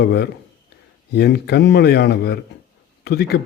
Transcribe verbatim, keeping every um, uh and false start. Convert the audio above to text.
அவர் என் கன்மலையானவர் துதிக்க.